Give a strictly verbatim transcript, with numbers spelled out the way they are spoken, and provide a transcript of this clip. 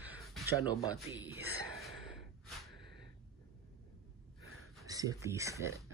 What y'all know about these? Let's see if these fit.